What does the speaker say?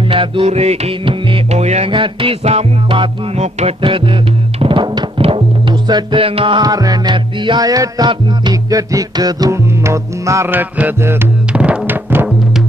මැදුරේ ඉන්නේ ඔය හැටි සම්පත් මොකටද? කුසට ආහාර නැති අයටත් ටික ටික දුන්නොත් නරකද?